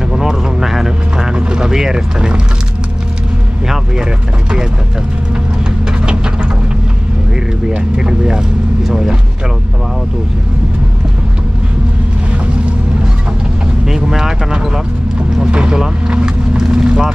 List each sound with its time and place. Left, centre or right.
0.1 s vehicle: centre
3.6 s speech: centre
7.7 s speech: centre
13.8 s speech: centre
16.1 s vehicle: centre